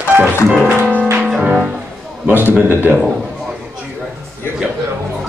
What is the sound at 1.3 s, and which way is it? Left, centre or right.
Music, centre.